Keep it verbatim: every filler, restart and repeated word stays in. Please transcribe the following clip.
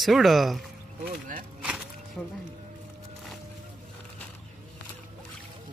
చూడు.